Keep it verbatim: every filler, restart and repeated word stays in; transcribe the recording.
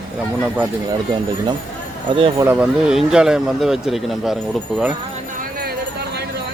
இதை முன்ன பார்த்தீங்களா, எடுத்து வந்துருக்கணும். அதே போல் வந்து இஞ்சாலயம் வந்து வச்சிருக்கணும் பாருங்க உடுப்புகள்.